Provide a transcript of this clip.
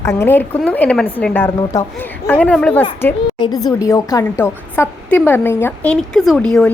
അങ്ങനെ ആയിരിക്കും എന്റെ മനസ്സിലുണ്ടായിരുന്നു കേട്ടോ. അങ്ങനെ നമ്മൾ ഫസ്റ്റ് ഇത് സുഡിയോക്കാണ് കേട്ടോ. സത്യം പറഞ്ഞു കഴിഞ്ഞാൽ എനിക്ക് സുഡിയോയിൽ